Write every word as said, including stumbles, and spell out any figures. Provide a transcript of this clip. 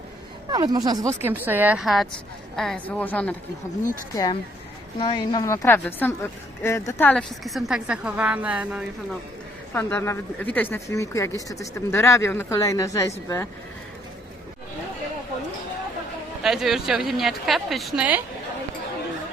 Nawet można z wózkiem przejechać, e, jest wyłożone takim chodniczkiem. No i no naprawdę, są, e, detale wszystkie są tak zachowane, no i no, pan nawet widać na filmiku, jak jeszcze coś tam dorabiał na kolejne rzeźby. Edziu już wziął ziemniaczka, pyszny.